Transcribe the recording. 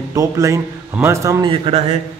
Top line हमारे सामने ये खड़ा है।